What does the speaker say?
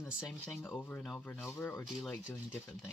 The same thing over and over and over, or do you like doing different things?